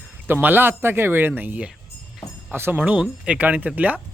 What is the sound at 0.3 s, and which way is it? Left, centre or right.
Speech, right.